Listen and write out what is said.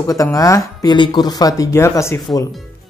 Ke tengah, pilih kurva 3, kasih full.